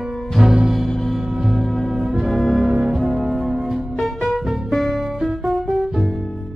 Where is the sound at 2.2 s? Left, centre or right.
Centre.